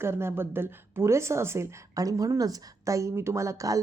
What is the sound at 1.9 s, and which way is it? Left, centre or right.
A woman's voice, right.